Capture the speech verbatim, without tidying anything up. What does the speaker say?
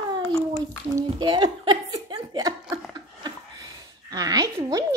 Ai, o ossinho dela, o ossinho dela. Ai, que bonito.